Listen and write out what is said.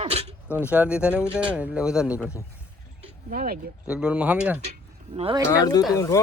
3-4 દી થઈને ઉતરે ને એટલે વધારે નીકળશે. એક ડોલમાં હામી જાય. હવે અડધું તું.